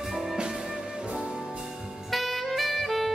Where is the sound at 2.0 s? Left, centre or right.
Centre.